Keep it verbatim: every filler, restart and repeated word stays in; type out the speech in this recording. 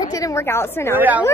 It didn't work out, so now we're Yeah.